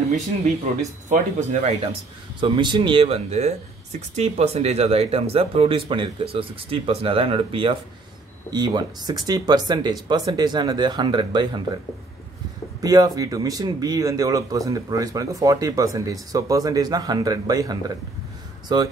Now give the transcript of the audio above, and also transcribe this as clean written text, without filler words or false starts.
Machine B produce 40% of items. So machine A வந்து 60% of the ஐட்டம்ஸை produce பண்ணியிருக்கு. So 60% அதான் என்னோட P of E1. 60% பர்சன்டேஜ்னா என்னது? 100 by 100. P of E2, machine B வந்து எவ்வளோ பர்சன்டேஜ் ப்ரொடியூஸ் பண்ணிருக்கு? 40%. So பர்சன்டேஜ்னா 100 by 100. So.